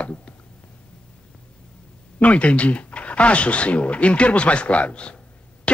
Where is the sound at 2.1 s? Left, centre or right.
Left.